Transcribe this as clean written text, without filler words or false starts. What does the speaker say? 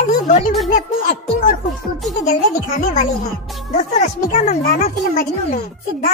ही बॉलीवुड में अपनी एक्टिंग और खूबसूरती के जलवे दिखाने वाली हैं। दोस्तों, रश्मिका मंदाना फिल्म मजनू में सिद्धार्थ।